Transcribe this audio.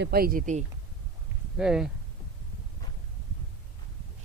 पाहिजे ते. काय?